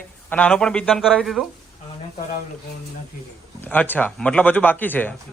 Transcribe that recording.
અને આનું પણ બીજદાન કરાવી દીધું? આને કરાવેલું પણ નથી રહ્યું. અચ્છા, મતલબ હજુ બાકી છે.